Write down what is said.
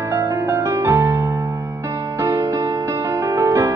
(no speech)